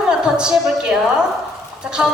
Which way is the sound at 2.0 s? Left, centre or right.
Centre.